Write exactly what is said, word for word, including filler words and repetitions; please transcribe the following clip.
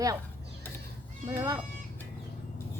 แล้ว ไม่ได้ว่า